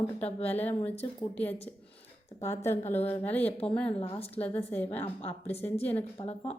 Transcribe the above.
Counter top வேலையெல்லாம் முடித்து கூட்டியாச்சு. பாத்திரம் கழுவுற வேலை எப்போவுமே நான் லாஸ்ட்டில் தான் செய்வேன். அப்படி செஞ்சு எனக்கு பழக்கம்.